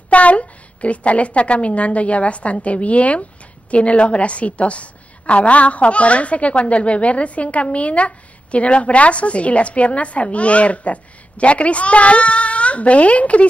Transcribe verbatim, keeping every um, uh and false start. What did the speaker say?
Cristal, Cristal está caminando ya bastante bien, tiene los bracitos abajo. Acuérdense que cuando el bebé recién camina, tiene los brazos Sí. y las piernas abiertas. Ya Cristal, ven Cristal.